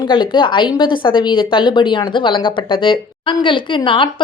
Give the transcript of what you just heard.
பெண்களுக்கு 50% தள்ளுபடியானது வழங்கப்பட்டது. ஆண்களுக்கு 40.